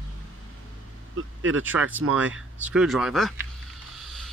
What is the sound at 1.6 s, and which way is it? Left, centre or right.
Speech, centre.